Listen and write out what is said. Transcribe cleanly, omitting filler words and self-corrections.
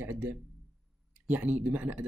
عنده، يعني بمعنى.